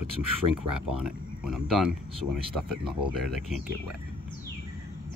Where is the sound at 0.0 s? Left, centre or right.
Right.